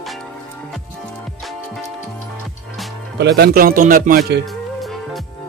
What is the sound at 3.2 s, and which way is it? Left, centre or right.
Speech, right.